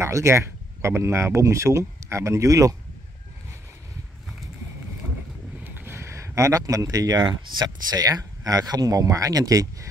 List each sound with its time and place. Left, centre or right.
0.0 s speech: right
5.6 s speech: right